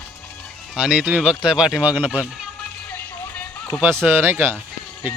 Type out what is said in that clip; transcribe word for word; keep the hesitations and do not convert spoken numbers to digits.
आणि तुम्ही बघताय पाठीमागणं पण खूप असं नाही का. एक.